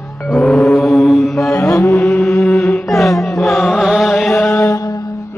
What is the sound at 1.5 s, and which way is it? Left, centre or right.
Mantra, left.